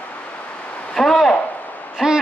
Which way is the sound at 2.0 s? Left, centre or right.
Centre.